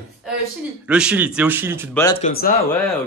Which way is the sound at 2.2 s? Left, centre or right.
Left.